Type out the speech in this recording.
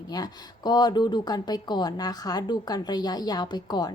เงี้ยก็ดูดูกันไปก่อนนะคะ ดูกันระยะยาวไปก่อน